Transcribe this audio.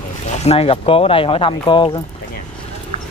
Hôm nay gặp cô ở đây hỏi thăm cô.